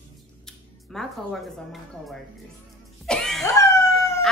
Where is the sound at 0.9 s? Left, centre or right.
Centre.